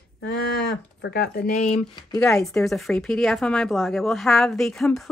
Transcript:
Forgot the name. You guys, there's a free PDF on my blog. It will have the complete